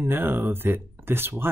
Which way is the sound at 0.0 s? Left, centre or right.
Right.